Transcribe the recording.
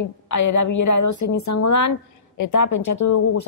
Erabilera edozein izango dan, eta pentsatu dugu.